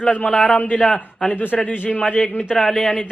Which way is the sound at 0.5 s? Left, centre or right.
Left.